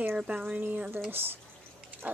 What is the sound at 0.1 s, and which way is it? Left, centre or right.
Speech, right.